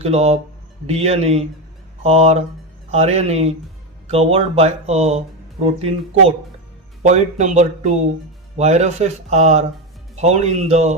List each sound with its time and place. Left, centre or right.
0.0 s speech: right